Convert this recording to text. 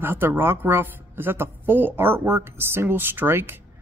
About the Rockruff, is that the full artwork single strike?